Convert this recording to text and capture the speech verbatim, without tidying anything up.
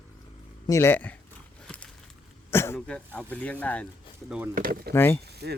นี่แหละ นุก็เอาไปเลี้ยงได้นะก็โดน ไหน นี่